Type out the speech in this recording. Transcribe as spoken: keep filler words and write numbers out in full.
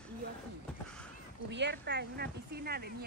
Y yo aquí, cubierta en una piscina de nieve.